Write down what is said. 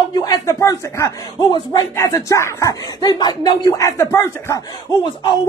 You as the person who was raped as a child. They might know you as the person who was always